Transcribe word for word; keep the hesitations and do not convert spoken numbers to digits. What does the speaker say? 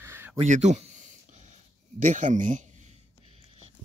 Oye, tú, déjame.